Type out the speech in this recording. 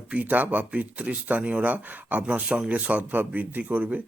পিতা বা পিতৃস্থানীয়রা আপনার সঙ্গে সদ্ভাব বৃদ্ধি করবে।